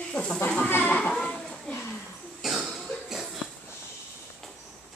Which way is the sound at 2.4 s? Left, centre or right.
Centre.